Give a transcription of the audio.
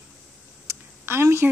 I'm here.